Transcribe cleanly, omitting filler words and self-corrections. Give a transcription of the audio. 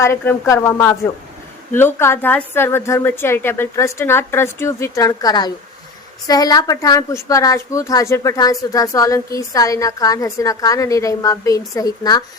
કાર્યક્રમ કરવામાં આવ્યો. લોક આધાર સર્વધર્મ ચેરિટેબલ ટ્રસ્ટના ટ્રસ્ટીઓ વિતરણ કરાયું. સહેલા પઠાણ, પુષ્પા રાજપૂત, હાજર પઠાણ, સુધા સોલંકી, સાલેના ખાન, હસીના ખાન અને રહીમાબેન સહિતના.